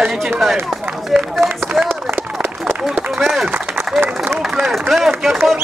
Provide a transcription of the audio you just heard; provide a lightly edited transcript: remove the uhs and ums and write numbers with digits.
Felicitări! Ce texte are! Mulțumesc! Din suflet! Trăiască!